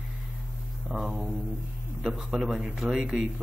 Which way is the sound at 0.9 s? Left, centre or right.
Centre.